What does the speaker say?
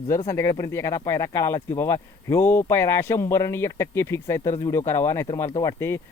जर संध्याकाळपर्यंत एखादा पायरा कळालाच की बाबा ह्यो पायरा 101% फिक्स आहे तरच व्हिडिओ करावा, नाहीतर मला तर वाटते.